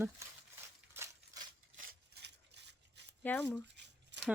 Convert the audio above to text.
Yağmur.